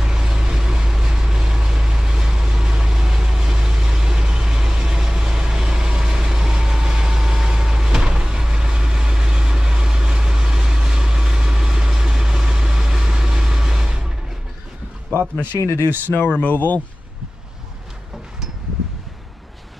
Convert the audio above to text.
Bought the machine to do snow removal.